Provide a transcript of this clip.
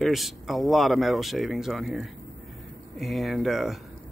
There's a lot of metal shavings on here, and